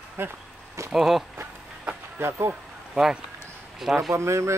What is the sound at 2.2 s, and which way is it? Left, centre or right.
Speech, right.